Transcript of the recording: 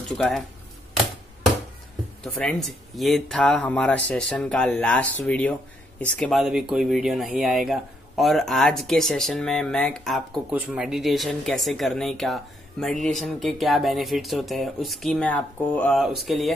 चुका है। तो फ्रेंड्स, ये था हमारा सेशन का लास्ट वीडियो। इसके बाद अभी कोई वीडियो नहीं आएगा। और आज के सेशन में मैं आपको कुछ मेडिटेशन कैसे करने का, मेडिटेशन के क्या बेनिफिट्स होते हैं, उसकी मैं आपको उसके लिए।